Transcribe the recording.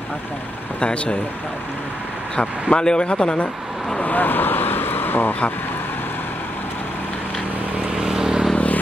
แต่เฉย ครับมาเร็วไหมครับตอนนั้นนะ อ๋อครับ